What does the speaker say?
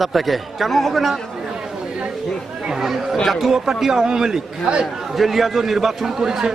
আপনাকে। কেন হবে না? জাতীয় পার্টি আওয়ামী লীগ যে লিয়াজো নির্বাচন করেছে।